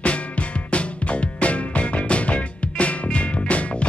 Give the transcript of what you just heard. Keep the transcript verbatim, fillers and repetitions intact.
(no speech)